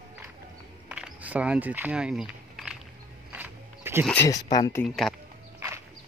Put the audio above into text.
Selanjutnya ini bikin sespan tingkat.